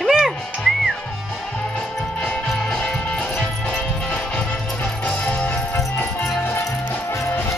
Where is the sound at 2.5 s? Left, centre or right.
Centre; by 5.6 s left.